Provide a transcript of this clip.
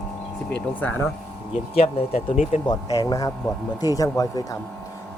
11 องศาเนาะเย็นเจี๊ยบเลยแต่ตัวนี้เป็นบอร์ดแปลงนะครับ บอร์ดเหมือนที่ช่างบอยเคยทำ